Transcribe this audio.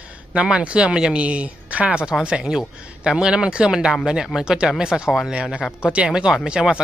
น้ำมันเครื่องมันยังมีค่าสะท้อนแสงอยู่ แต่เมื่อน้ำมันเครื่องมันดำแล้วเนี่ยมันก็จะไม่สะท้อนแล้วนะครับ ก็แจ้งไว้ก่อนไม่ใช่ว่า